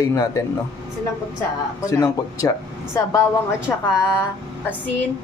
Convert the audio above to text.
Natin, no? Sinangkutsa. Sinangkutsa. Sa bawang at saka asin.